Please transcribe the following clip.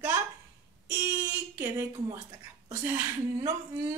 Acá y quedé como hasta acá. O sea, no.